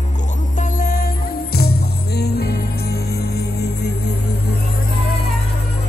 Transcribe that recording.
Con talento para mentir.